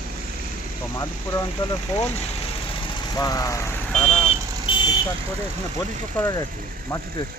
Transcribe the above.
তো মাধবপুর অঞ্চলের পোল বা তারা ঠিকঠাক করে এখানে বলি করা গেছে মাটিতে।